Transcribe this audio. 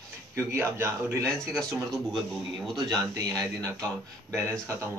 क्योंकि आप रिलायंस के कस्टमर तो भुगत भोगी हैं, वो तो जानते ही हैं आए दिन आपका बैलेंस खत्म।